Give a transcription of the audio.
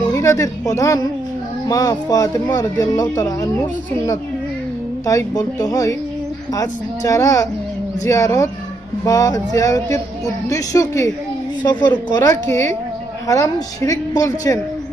মহিলাদের প্রধান মা ফাতেমা রাদিয়াল্লাহু তাআলা আনহুর সুন্নাত। তাই বলতে হয়, আজ যারা জিয়ারত বা জিয়ারতের উদ্দেশ্যকে সফর করাকে হারাম শিরিক বলছেন,